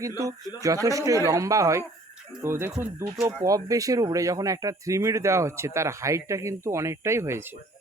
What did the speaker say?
কিন্তু যথেষ্টই লম্বা হয়। তো দেখুন, দুটো পপ বেসের উপরে যখন একটা 3 মিনিট দেওয়া হচ্ছে, তার হাইটটা কিন্তু অনেকটাই হয়েছে।